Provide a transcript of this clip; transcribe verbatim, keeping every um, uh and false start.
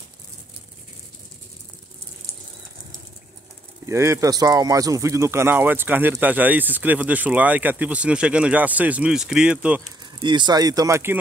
E aí, pessoal, mais um vídeo no canal Edson Carneiro Itajaí. Se inscreva, deixa o like, ativa o sininho, chegando já a seis mil inscritos. E isso aí, estamos aqui no